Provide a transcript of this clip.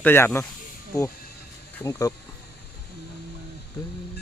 ตะหยาดเนาะปู ผมเกือบ